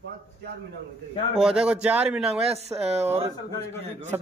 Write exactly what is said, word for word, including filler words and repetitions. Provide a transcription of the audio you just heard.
पाँच चार महीना हुए। ओ देखो चार महीना हुआ और।